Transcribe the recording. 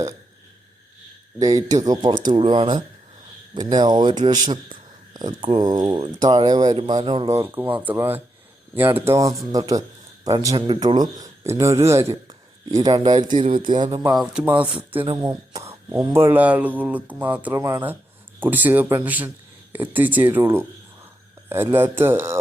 ഡേറ്റൊക്കെ പുറത്തു വിടുവാണ്. പിന്നെ 1 ലക്ഷം താഴെ വരുമാനമുള്ളവർക്ക് മാത്രമേ ഇനി അടുത്ത മാസം തൊട്ട് പെൻഷൻ കിട്ടുള്ളൂ. പിന്നെ ഒരു കാര്യം, ഈ 2024 മാർച്ച് മാസത്തിന് മുമ്പുള്ള ആളുകൾക്ക് മാത്രമാണ് കുടിശ്ശിക പെൻഷൻ എത്തിച്ചേരുള്ളൂ. അല്ലാത്ത.